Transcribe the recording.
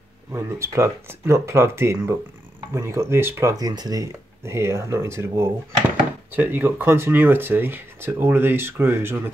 When it's plugged, not plugged in, but when you've got this plugged into the here, not into the wall, so you've got continuity to all of these screws on the